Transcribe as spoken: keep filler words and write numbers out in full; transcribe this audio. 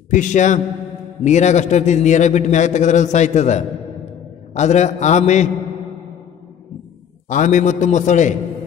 Fish ನೀರಾಗ ಅಷ್ಟೇ ಇರ್ತೈತಿ, ನೀರಾಗ ಬಿಟ್ಟು ಮ್ಯಾಗ ತೆಗೆದ್ರೆ ಅದು ಸಾಯ್ತದ. ಆದ್ರೆ ಆಮೆ ಆಮೆ ಮತ್ತು ಮೊಸಳೆ.